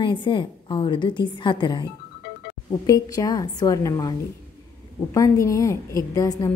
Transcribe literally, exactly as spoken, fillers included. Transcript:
වයස අවුරුදු තිස් හතරයි. උපේක්ෂා ස්වර්ණමාලි. උපන් දිනය එක්දාස්.